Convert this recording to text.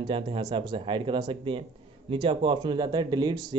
चाहें तो यहाँ से आप इसे हाइड करा सकती हैं। नीचे आपको ऑप्शन मिल जाता है डिलीट।